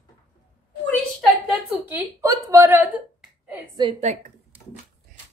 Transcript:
Úristen, de cuki, ott marad! Nézzétek!